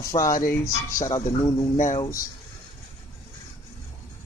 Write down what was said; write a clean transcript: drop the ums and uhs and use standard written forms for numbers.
Fridays. Shout out to Nunu Nails.